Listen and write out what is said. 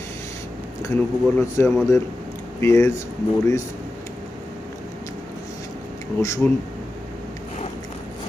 এখানে উপকরণ হচ্ছে আমাদের পেঁয়াজ, মরিচ, রসুন।